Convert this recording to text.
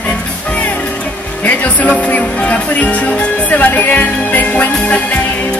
Que yo solo fui un capricho, sé valiente, cuéntale.